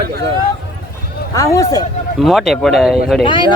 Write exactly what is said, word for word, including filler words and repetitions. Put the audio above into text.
આ શું છે? મોટે પડે એ થોડી. કાંઈ.